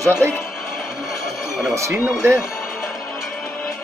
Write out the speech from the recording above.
Is that like? I never seen out there.